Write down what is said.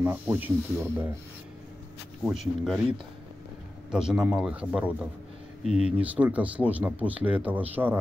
Она очень твердая, очень горит, даже на малых оборотах. И не столько сложно после этого шара.